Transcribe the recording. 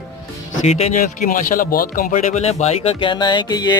सीटें जो है इसकी माशाल्लाह बहुत कंफर्टेबल है। भाई का कहना है कि ये